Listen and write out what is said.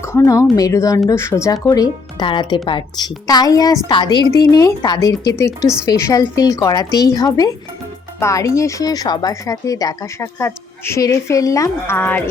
এখনও মেরুদণ্ড সোজা করে দাঁড়াতে পারছি। তাই আজ তাদের দিনে তাদেরকে তো একটু স্পেশাল ফিল করাতেই হবে। বাড়ি এসে সবার সাথে দেখা সাক্ষাৎ সেরে ফেললাম। আর